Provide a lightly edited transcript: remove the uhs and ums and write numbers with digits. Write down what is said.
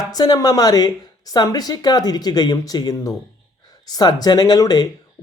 അച്ഛനമ്മമാരെ സംരക്ഷിക്കാതിരിക്കുകയും ചെയ്യുന്നു. സജ്ജനങ്ങളുടെ